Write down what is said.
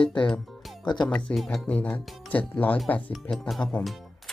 เติมก็จะมาซื้อแพ็คนี้นะ 780 เพชรนะครับผม